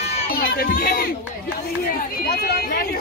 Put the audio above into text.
That's what I mean.